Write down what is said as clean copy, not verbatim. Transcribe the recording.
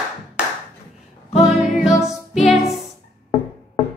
Con los pies.